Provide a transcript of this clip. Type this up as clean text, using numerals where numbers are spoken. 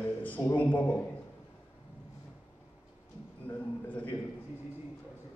Sube un poco. Es decir, Sí.